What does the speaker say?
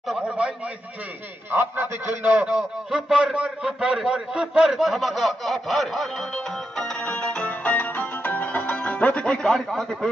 Mobile নিয়ে এসেছে আপনাদের জন্য super super super ধামাকা অফার। প্রতিটি গাড়ির সাথে।